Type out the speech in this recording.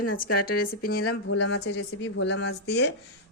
আজকে একটা রেসিপি নিলাম, ভোলা মাছের রেসিপি। ভোলা মাছ দিয়ে।